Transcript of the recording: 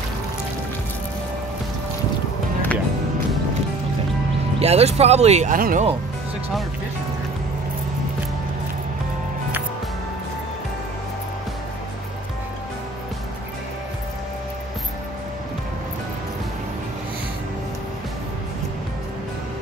Yeah. Okay. Yeah, there's probably, I don't know, 600 fish in there.